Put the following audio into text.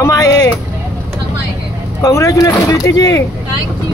हम आए हैं। Congratulation Kriti ji. Thank you.